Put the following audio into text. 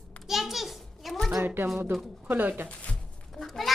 আর এটা মধু, খোলো এটা।